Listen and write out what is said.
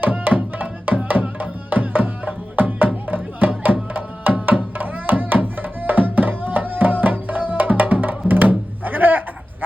അങ്ങനെ.